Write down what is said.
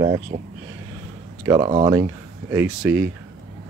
Axle. It's got an awning, AC.